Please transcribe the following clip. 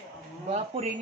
Gwapo rin.